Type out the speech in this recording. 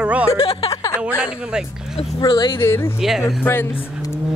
a row already, and we're not even like related. Yeah, we're friends.